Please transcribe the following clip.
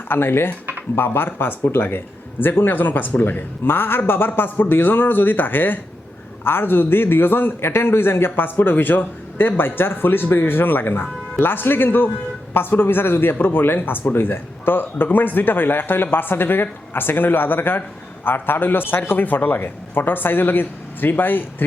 আর নাইলে বাবার পাসপোর্ট লাগে, যে কোনো একজনের পাসপোর্ট লাগে। মা আর বাবার পাসপোর্ট দুইজনের যদি থাকে আর যদি দুইজন অ্যাটেন্ড হয়ে যান গিয়া পাসপোর্ট অফিসও, তে বাচ্চার পুলিশ ভেরিফিকেশন লাগে না। লাস্টলি কিন্তু পাসপোর্ট অফিসারে যদি অ্যাপ্রুভ হইলেন, পাসপোর্ট হয়ে যায়। তো ডকুমেন্টস দুইটা পাইলা, একটা হইলো বার্থ সার্টিফিকেট আর সেকেন্ড হইলো আধার কার্ড আর থার্ড হইলো চাইর কপি ফটো লাগে। ফটোর সাইজ হইলো কি 3 বাই 3।